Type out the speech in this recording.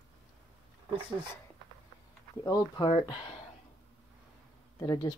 This is the old part that I just